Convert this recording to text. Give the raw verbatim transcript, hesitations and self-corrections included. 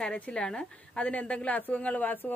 കരച്ചിലാണ്. അതിനെന്തെങ്കിലും അസുഖങ്ങൾ അസുഖം.